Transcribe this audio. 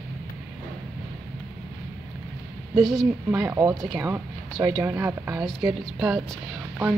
This is my alt account, so I don't have as good as pets. On